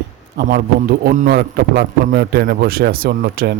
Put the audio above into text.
আমার বন্ধু অন্য একটা প্ল্যাটফর্মে ট্রেনে বসে আছে, অন্য ট্রেনে।